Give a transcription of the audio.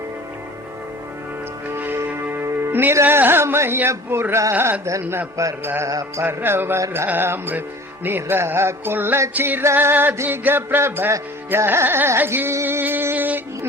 நிராமய புராதன பர பரவராமிருத் நிராகுல சிராதிக பிரப யாகி.